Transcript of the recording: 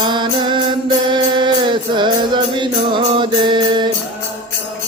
आनंदे सहज विनोदे.